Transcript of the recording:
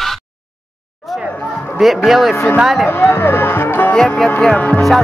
Белый в финале. Yep. Сейчас.